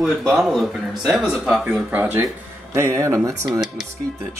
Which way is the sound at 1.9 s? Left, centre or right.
Right.